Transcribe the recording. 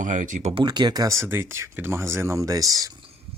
Тій бабульки, яка сидить під магазином десь.